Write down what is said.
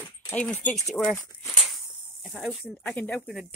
I even fixed it where if I open, I can open the